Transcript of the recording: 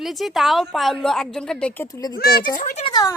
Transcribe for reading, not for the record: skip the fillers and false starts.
তুলেছি, তাও একজনকে ডেকে তুলে দিতে হয়েছে। ছবি তুলে দাও।